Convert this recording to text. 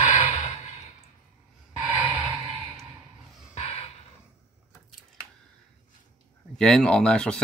Again, all natural.